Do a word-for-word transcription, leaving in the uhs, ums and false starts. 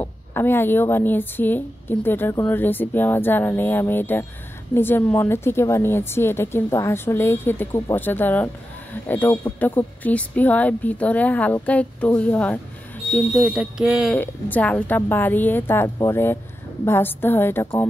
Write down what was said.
আমি আগেও বানিয়েছি, কিন্তু এটার কোনো রেসিপি আমার জানা নেই। আমি এটা নিজের মনে থেকে বানিয়েছি। এটা কিন্তু আসলেই খেতে খুব অসাধারণ। এটা উপরটা খুব ক্রিস্পি হয়, ভিতরে হালকা একটু হয়, কিন্তু এটাকে জালটা বাড়িয়ে তারপরে ভাজতে হয়। এটা কম।